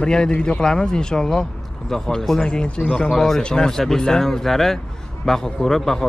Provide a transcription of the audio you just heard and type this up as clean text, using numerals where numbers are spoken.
Birgalikda video qilamiz inshaalloh. Xudo xohlasa. Qo'ldan kelgancha, imkon boricha, nasib bo'lsa. Tomoshabinlarning o'zlari baho ko'rib, baho.